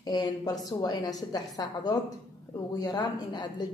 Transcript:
Balse waa inaad 3 saacadood ugu yaraan in aad la.